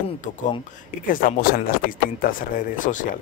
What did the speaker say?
.com y que estamos en las distintas redes sociales.